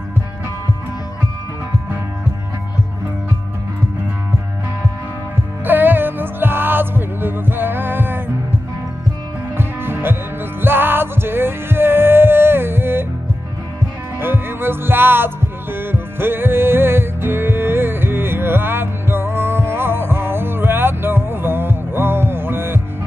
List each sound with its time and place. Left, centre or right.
5.7 s music: right
9.6 s music: right
14.2 s music: right